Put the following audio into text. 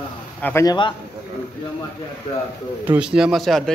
Apanya Pak? Dusnya masih ada tuh. Dusnya masih ada.